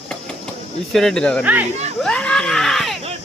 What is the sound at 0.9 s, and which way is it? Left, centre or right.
Speech, centre.